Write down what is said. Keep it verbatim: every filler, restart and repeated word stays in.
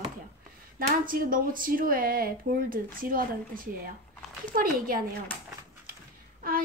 같아요. 난 지금 너무 지루해. Bored, 지루하다는 뜻이에요. People이 얘기하네요. 아,